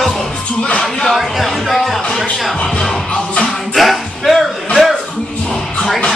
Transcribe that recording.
It's too late. There you go. There you go. Straight down. Barely, barely. Straight.